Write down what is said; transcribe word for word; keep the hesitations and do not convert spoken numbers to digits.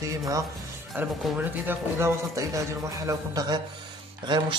مع المكونات. إذا إذا وصلت إلى هذه المرحلة وكنت غير غير.